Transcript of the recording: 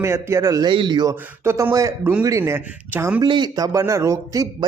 અત્યારે લઈ લ્યો તો તમે ડુંગળીને જાંબલી ધાબાના રોગથી.